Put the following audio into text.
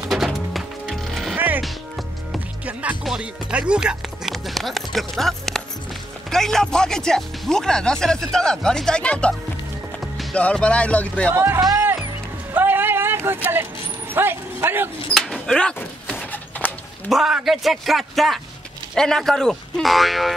ए केना करी? ए रुक, देखता देखता कैला भागे छै, रुक ना, रसे रसे चल घरी जाय के त डर बराय लगैत रहे अपन। ओए ओए ओए घुस चले, ओए अरे रुक, भागे छै कत्ता, एना करू।